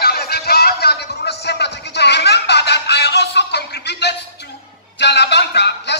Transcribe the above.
Remember that I also contributed to Jalabanta.